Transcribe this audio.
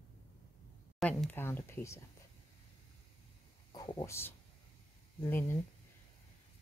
Went and found a piece of coarse linen.